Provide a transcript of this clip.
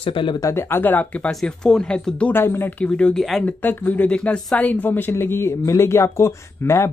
उससे पहले बता दें, अगर आपके पास ये फ़ोन है तो 2-2.5 मिनट की वीडियो की एंड तक वीडियो देखना, सारी इन्फॉर्मेशन मिलेगी आपको। मैं।